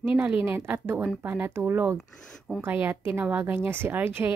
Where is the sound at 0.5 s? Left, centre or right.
Right.